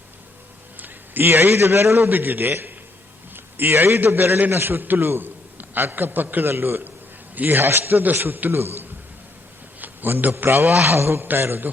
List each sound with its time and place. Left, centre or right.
0.8 s a man's voice: right
2.0 s a man's voice: right